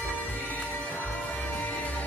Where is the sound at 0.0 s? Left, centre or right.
Left.